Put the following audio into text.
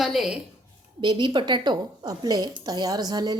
आले baby potato आपले तयार झालेले.